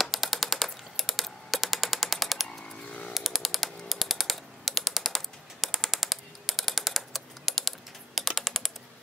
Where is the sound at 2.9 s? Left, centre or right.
Left.